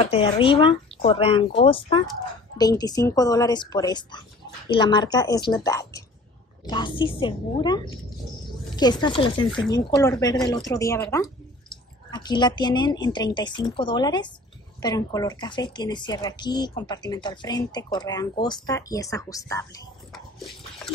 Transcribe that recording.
Parte de arriba, correa angosta, $25 por esta. Y la marca es Le Bag. Casi segura que esta se las enseñé en color verde el otro día, ¿verdad? Aquí la tienen en $35, pero en color café. Tiene cierre aquí, compartimento al frente, correa angosta y es ajustable.